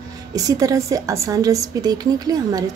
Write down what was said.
इसी तरह से आसान रेसिपी देखने के लिए हमारे